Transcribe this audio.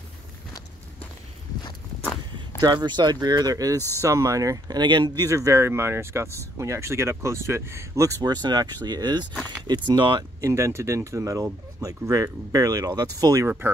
Driver's side rear, there is some minor, and again, these are very minor scuffs. When you actually get up close to it, it looks worse than it actually is. It's not indented into the metal, like barely at all. That's fully repairable.